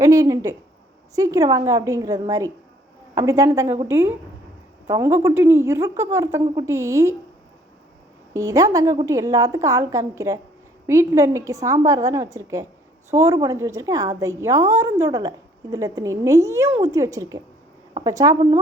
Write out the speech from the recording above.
வெளியே நின்று சீக்கிரம் வாங்க அப்படிங்கிறது மாதிரி. அப்படி தானே தங்கக்குட்டி? தங்கக்குட்டி நீ இருக்க போகிற தங்கக்குட்டி, நீ தான் தங்கக்குட்டி எல்லாத்துக்கும் ஆள் காமிக்கிற. வீட்டில் இன்றைக்கி சாம்பார் தானே வச்சுருக்கேன், சோறு படைஞ்சு வச்சுருக்கேன், அதை யாரும் தொடலை. இதில் எத்தனை நெய்யும் ஊற்றி வச்சுருக்கேன். அப்போ சாப்பிட்ணுமா?